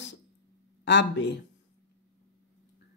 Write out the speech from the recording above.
AB.